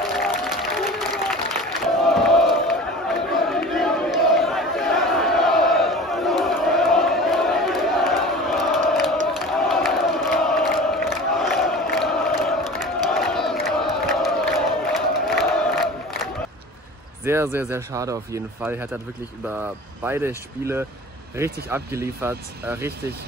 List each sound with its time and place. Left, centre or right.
0.0 s applause: centre
9.3 s crowd: centre
17.2 s speech: centre